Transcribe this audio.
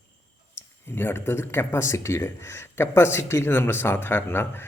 ഇനി അടുത്തത് കപ്പാസിറ്റിയിൽ നമ്മൾ സാധാരണ